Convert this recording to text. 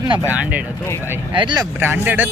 ને ભાઈ. બ્રાન્ડેડ હતો ભાઈ. એટલે બ્રાન્ડેડ.